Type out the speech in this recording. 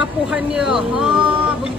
Rapuhan dia. Ha, begitu.